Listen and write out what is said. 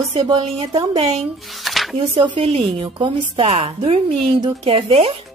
O Cebolinha também. E o seu filhinho, como está? Dormindo, quer ver?